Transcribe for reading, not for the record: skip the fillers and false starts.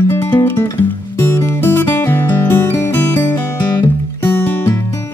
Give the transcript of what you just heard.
(no speech)